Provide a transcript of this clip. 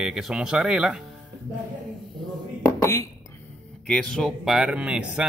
Queso mozzarella y queso parmesano.